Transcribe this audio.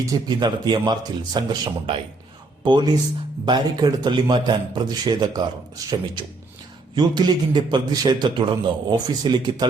BJP നടത്തിയ മാർച്ചിൽ സംഘർഷമുണ്ടായി. Police barricade തള്ളിമാറ്റാൻ പ്രതിഷേധക്കാർ ശ്രമിച്ചു. യൂത്ത് ലീഗിന്റെ പ്രതിഷേധത്തെ തുടർന്ന് ഓഫീസിലേക്ക്.